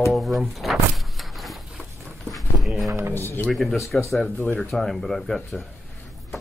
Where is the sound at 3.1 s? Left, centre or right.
Left.